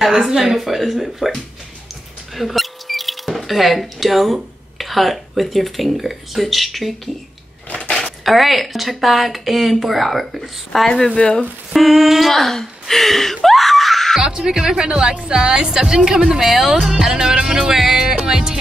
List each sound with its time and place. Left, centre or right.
0.2 s speech: centre
7.9 s speech: centre
14.2 s a woman's voice: centre